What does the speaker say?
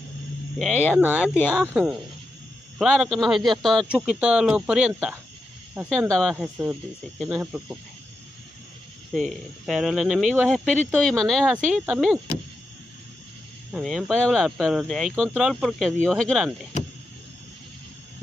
Y ella no es Dios. Claro que no es Dios, toda chuki, toda lo parienta. Así andaba Jesús, dice, que no se preocupe. Sí, pero el enemigo es espíritu y maneja así también. También puede hablar, pero de ahí control porque Dios es grande.